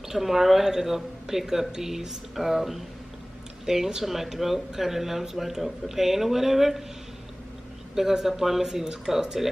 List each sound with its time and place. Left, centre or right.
0.1 s speech: centre
8.0 s speech: centre